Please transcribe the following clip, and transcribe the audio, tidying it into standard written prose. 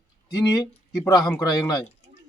Chini Tripura hamkrai wngnai.